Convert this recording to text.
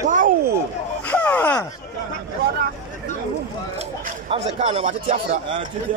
Wow! Ha! Am sɛ kaa na watete afra.